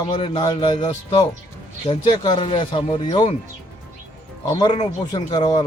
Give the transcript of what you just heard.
आम्हाला नाईलाजास्तव त्यांच्या कार्यालयासमोर येऊन आमरण उपोषण करावा.